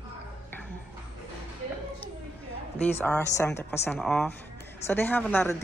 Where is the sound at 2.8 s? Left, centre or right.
Centre.